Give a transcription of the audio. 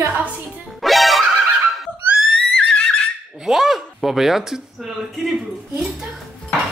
Ja, afschieten. Wat? Wat ben jij aan het doen? Zo'n kiddieboe. Hier toch?